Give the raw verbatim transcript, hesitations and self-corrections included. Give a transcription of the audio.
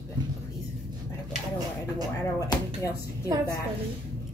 Please, I don't, I don't want any more. I don't want anything else to do with that. Funny.